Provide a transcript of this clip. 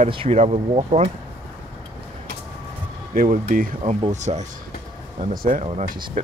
The street I would walk on, they would be on both sides. Understand? Oh, now she spit.